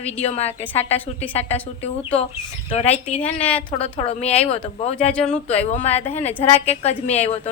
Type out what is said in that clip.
વિડીયોમાં કે સાટા છૂટી સાટા છૂટી ઉતો તો રાતી હે ને થોડો થોડો મેં આવ્યો તો બહુ જાજો નહોતો આવ્યો. અમારે તો હે ને જરાક એક જ મેં આવ્યો તો.